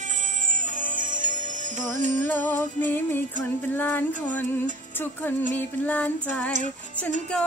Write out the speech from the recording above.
บนโลกนี้มีคนเป็นล้านคน ทุกคนมีเป็นล้านใจ ฉันก็